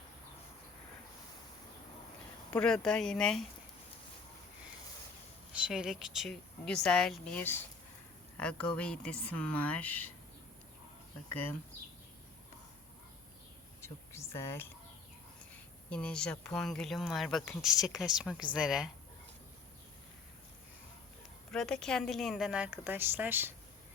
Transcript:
Burada yine şöyle küçük güzel bir agaveides'im var. Bakın. Çok güzel. Yine Japon gülüm var. Bakın çiçek açmak üzere. Burada kendiliğinden arkadaşlar.